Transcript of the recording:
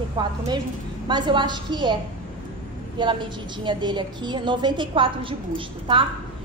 94 mesmo, mas eu acho que é, pela medidinha dele aqui, 94 de busto, tá?